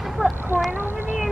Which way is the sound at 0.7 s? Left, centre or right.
Right.